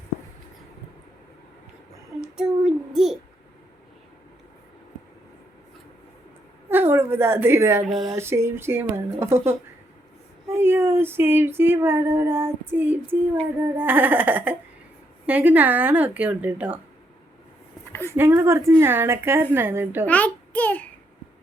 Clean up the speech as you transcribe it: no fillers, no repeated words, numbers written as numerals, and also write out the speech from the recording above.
നമ്മളിപ്പോൾ താത്തയിലാണോടാ? Shame shame ആണോ? അയ്യോ, ഷെയിം ഷെയിം ആണോടാ? Shame shame ആണോടാ? ഞങ്ങൾക്ക് നാണമൊക്കെ ഉണ്ട് കേട്ടോ. ഞങ്ങൾ കുറച്ച് നാണക്കാരനാണ് കേട്ടോ.